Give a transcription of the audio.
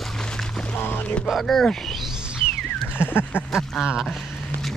Come on, you bugger.